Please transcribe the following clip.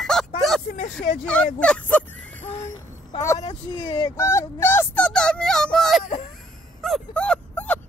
Para de se mexer, Diego. Ai, para, Diego. A testa da minha mãe.